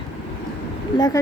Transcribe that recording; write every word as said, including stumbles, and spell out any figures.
লেখা।